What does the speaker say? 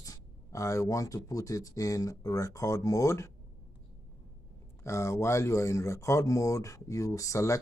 I want to put it in record mode. While you are in record mode, you select